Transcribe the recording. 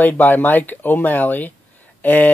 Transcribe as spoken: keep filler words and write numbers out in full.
Played by Mike O'Malley. And